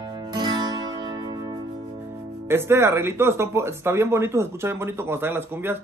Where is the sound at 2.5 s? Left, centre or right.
Centre.